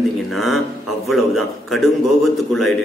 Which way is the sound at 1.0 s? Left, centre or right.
Centre.